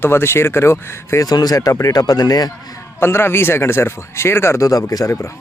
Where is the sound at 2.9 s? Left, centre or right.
Left.